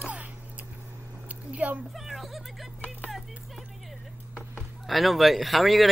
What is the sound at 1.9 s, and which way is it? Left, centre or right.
Speech, centre.